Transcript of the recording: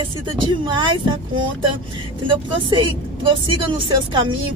Demais da conta, entendeu? Prossiga nos seus caminhos.